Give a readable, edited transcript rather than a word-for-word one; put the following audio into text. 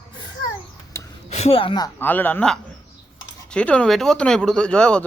అన్న ఆల్రెడీ అన్న. చీటు నువ్వు ఎటు పోతున్నావు ఇప్పుడు? జోయ పోతున్నావు.